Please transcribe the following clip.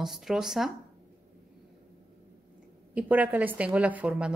Monstrosa. Y por acá les tengo la forma